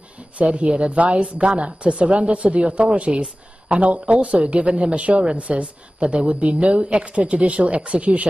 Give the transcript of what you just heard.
said he had advised Gana to surrender to the authorities and had also given him assurances that there would be no extrajudicial execution.